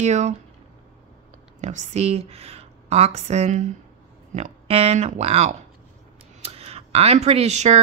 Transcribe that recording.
No C. Oxen. No N. Wow. I'm pretty sure.